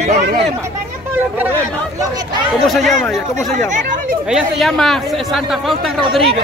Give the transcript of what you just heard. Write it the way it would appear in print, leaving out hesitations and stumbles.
¿Cómo se llama ella? ¿Cómo se llama? Ella se llama Santa Fausta Rodríguez.